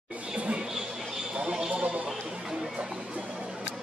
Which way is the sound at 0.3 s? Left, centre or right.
Right.